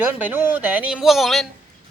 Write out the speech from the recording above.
เดินไปนู่นแต่นี่ม่วงของเล่น